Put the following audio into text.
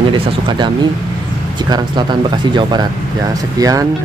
Desa Sukadami, Cikarang Selatan, Bekasi, Jawa Barat. Ya, sekian.